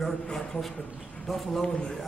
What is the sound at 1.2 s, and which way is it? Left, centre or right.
Speech, centre.